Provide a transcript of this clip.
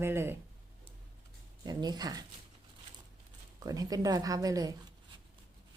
ไว้เลย แบบนี้ค่ะ กดให้เป็นรอยพับไว้เลย